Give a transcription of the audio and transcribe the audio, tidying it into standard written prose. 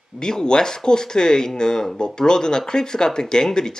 미국 West Coast에 있는 뭐 블러드나 크립스 같은 갱들 있잖아요.